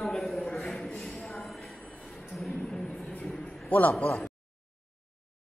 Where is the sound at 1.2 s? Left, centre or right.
Centre.